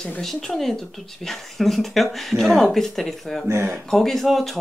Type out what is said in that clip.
그 신촌에도 또 집이 하나 있는데요. 네. 조그만 오피스텔 있어요. 네. 거기서.